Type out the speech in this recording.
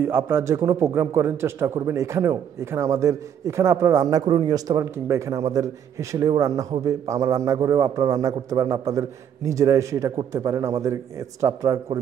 আপনারা যে কোনো প্রোগ্রাম করেন চেষ্টা করবেন এখানে আপনারা রান্না করেও নিয়ে আসতে পারেন, কিংবা এখানে আমাদের হেসেলেও রান্না হবে, আমার রান্নাঘরেও আপনারা রান্না করতে পারেন, আপনাদের নিজেরা এসে এটা করতে পারেন, আমাদের স্টাফরা করে।